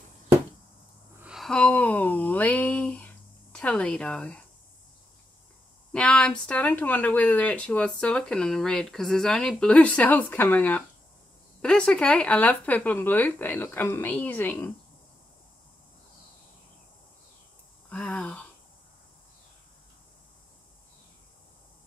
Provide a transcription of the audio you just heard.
Holy Toledo. Now I'm starting to wonder whether there actually was silicone in the red, because there's only blue cells coming up. But that's okay. I love purple and blue. They look amazing. Wow.